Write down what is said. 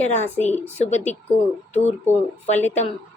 రాశి. శుభదిక్కు తూర్పు. ఫలితం.